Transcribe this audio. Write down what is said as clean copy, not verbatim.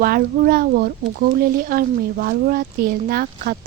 वारुळावर उगवलेली अळमी वारुळातील नाग खातत.